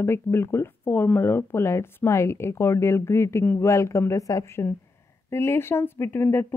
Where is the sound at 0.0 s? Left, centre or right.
Left.